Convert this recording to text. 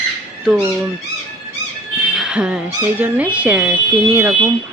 তো হ্যাঁ, সেই জন্যে তিনি এরকম।